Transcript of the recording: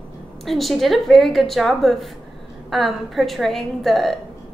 And she did a very good job of portraying the